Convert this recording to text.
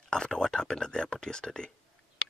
After what happened at the airport yesterday.